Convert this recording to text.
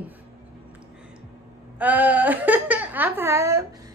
I've had